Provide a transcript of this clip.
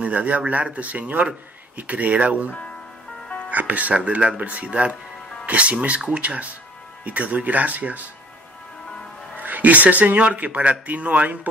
De hablarte, Señor, y creer aún, a pesar de la adversidad, que sí me escuchas y te doy gracias. Y sé, Señor, que para ti no hay